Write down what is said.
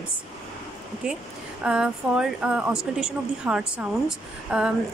Okay, for auscultation of the heart sounds,